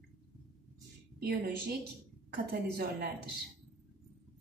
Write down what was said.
Biyolojik katalizörlerdir.